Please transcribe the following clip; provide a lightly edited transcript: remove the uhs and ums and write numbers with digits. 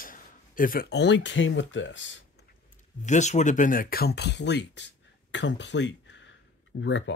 If it only came with this, this would have been a complete, complete ripoff.